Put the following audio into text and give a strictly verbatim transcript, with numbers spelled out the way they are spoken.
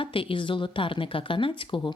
Із золотарника канадського.